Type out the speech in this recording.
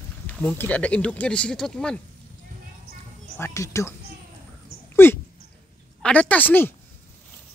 Mungkin ada induknya di sini teman-teman. Wadidaw. Wih, ada tas nih.